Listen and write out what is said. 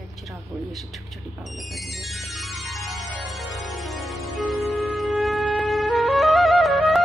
रांगोळी अशी छोटी छोटी पावलं काढली आहेत.